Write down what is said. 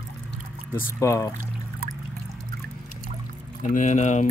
The spa. And then